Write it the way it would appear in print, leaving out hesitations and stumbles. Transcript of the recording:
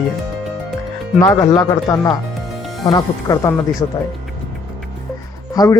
आहे. नाग हल्ला करताना, फणा फुतकारताना दिसत आहे. हा व्हिडिओ.